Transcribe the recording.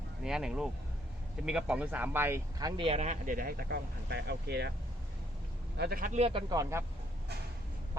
เนี่ยหนึ่งลูก จะมีกระป๋องอยู่3ใบครั้งเดียวนะฮะเดี๋ยวให้ตากล้องหันไปโอเคแล้ว เราจะคัดเลือกกันก่อนครับ